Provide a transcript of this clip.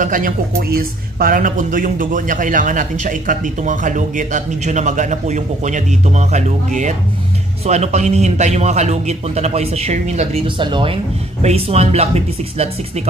Ang kanyang kuko is parang napundo yung dugo niya. Kailangan natin siya i-cut dito mga kalugit at medyo namaga na po yung kuko niya dito mga kalugit. So ano pang hinihintay niyo mga kalugit? Punta na po kayo sa Sherwin Ladrido Salon, Phase 1, Block 56, Lot 60.